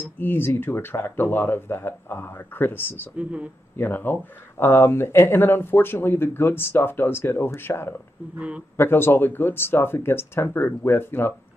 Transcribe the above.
Easy to attract a lot of that criticism, you know? And then unfortunately, the good stuff does get overshadowed because all the good stuff, it gets tempered with, you know,